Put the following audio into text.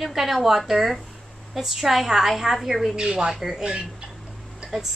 Inom ka ng water. Let's try ha. I have here with me water and let's